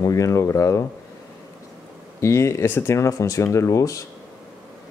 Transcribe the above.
Muy bien logrado. Y este tiene una función de luz.